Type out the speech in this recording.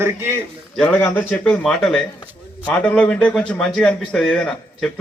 అందరికీ జనరల్గా అందరు చెప్పేది మాటలే. మాటల్లో వింటే కొంచెం మంచిగా అనిపిస్తుంది ఏదైనా చెప్తూ.